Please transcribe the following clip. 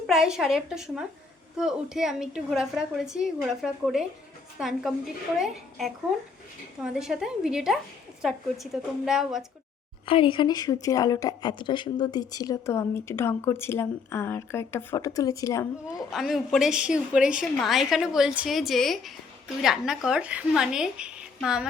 প্রায় 8:30টার সময়। তো উঠে আমি একটু ঘোরাফেরা করেছি, ঘোরাফেরা করে স্নান কমপ্লিট করে এখন তোমাদের সাথে ভিডিওটা স্টার্ট করছি, তো তোমরা ওয়াচ কর। আর এখানে সূর্যের আলোটা এতটা সুন্দর দিচ্ছিল, তো আমি একটু ঢং করছিলাম আর কয়েকটা ফটো তুলেছিলাম। তো আমি উপরে এসে মা এখানে বলছে যে তুই রান্না কর, মানে মা।